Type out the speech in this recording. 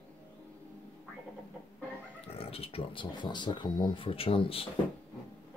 I just dropped off that second one for a chance.